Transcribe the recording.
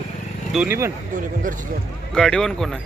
दोन्ही पण? दोन्ही पण घरची. गाडीवान कोण आहे?